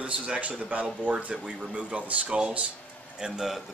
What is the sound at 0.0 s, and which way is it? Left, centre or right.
Speech, right.